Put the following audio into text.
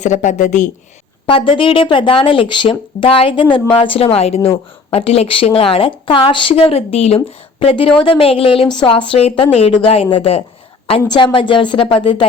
പദ്ധതി. പദ്ധതിയുടെ പ്രധാന ലക്ഷ്യം ദാരിദ്ര്യ നിർമ്മാർജ്ജനമായിരുന്നു. മറ്റു ലക്ഷ്യങ്ങളാണ് കാർഷിക വൃദ്ധിയിലും പ്രതിരോധ മേഖലയിലും സ്വാശ്രയത്വം നേടുക എന്നത്. അഞ്ചാം പഞ്ചവത്സര പദ്ധതി.